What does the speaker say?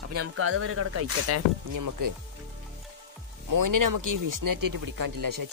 അപ്പോൾ നമുക്ക് അതുവരെ കട കഴിക്കട്ടെ. ഇനി നമുക്ക് മോയിനെ നമുക്ക് ഈ ഫിഷ് നെറ്റ് ആയിട്ട് പിടിക്കാൻ പറ്റില്ല. പക്ഷേ.